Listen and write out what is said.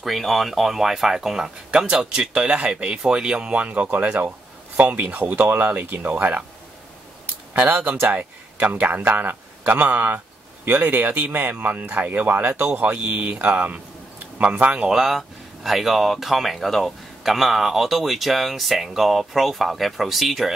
Screen On on WiFi 嘅功能，咁就絕對咧係比 Volume One 嗰個咧就方便好多啦。你見到係啦，係啦，咁就係咁簡單啦。咁啊，如果你哋有啲咩問題嘅話咧，都可以問翻我啦，喺個 comment 嗰度。咁啊，我都會將成個 profile 嘅 procedure。